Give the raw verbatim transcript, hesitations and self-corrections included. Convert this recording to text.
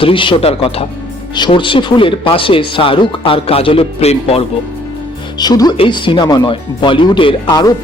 দৃশ্যটার কথা, সর্ষে ফুলের পাশে শাহরুখ আর কাজলের প্রেম পর্ব। শুধু এই সিনেমা নয়, বলিউডের আরও।